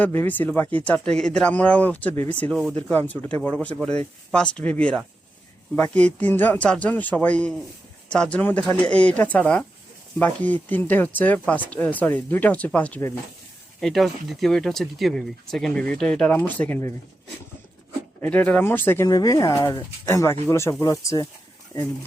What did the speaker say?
Baby ছিল, বাকি চারটে এদের আমরাও হচ্ছে বেবি ছিল, ওদেরকেও আমি ছোটো থেকে বড় করছি, পরে ফার্স্ট বেবি এরা। বাকি তিনজন চারজন সবাই, চারজনের মধ্যে খালি এটা ছাড়া বাকি তিনটে হচ্ছে ফার্স্ট, সরি দুইটা হচ্ছে ফার্স্ট বেবি, এটা হচ্ছে দ্বিতীয়, এটা হচ্ছে দ্বিতীয় baby, second baby, এটার আম্মুর সেকেন্ড বেবি, এটার আম্মুর সেকেন্ড বেবি। আর বাকিগুলো সবগুলো হচ্ছে।